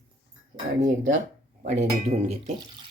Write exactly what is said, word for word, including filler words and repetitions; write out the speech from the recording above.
आणि एकदा पाण्याने धुवून घेते.